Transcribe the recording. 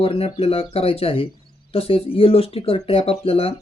फवारणी आपल्याला करायची आहे. तसेच yellow sticker trap आपल्याला.